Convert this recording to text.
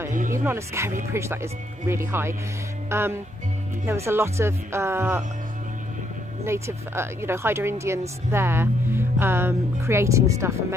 Even on a scary bridge that is really high. There was a lot of native, you know, Haida Indians there creating stuff and